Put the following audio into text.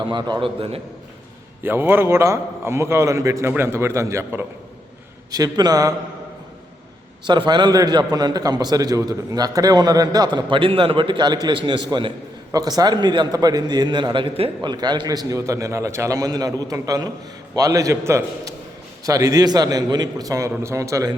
మాట ఆడొద్దని. ఎవరు కూడా అమ్ముకోవాలని పెట్టినప్పుడు ఎంత పడితే అని చెప్పరు. చెప్పినా sir final rate చెప్పండి అంటే కంపల్సరీ చెబుతాడు. ఇంకా అక్కడే ఉన్నాడంటే అతను పడిన దాన్ని బట్టి క్యాలిక్యులేషన్ వేసుకొని ఒకసారి మీరు ఎంత పడింది ఏంది అని అడిగితే వాళ్ళు క్యాలిక్యులేషన్ చెబుతారు. నేను అలా చాలామందిని అడుగుతుంటాను, వాళ్ళే చెప్తారు, సార్ ఇదే సార్ నేను కొని ఇప్పుడు 2 సంవత్సరాలు అయింది.